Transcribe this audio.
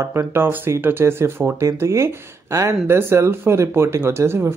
Allotment of seat వచ్చేసి 14th and self reporting వచ్చేసి.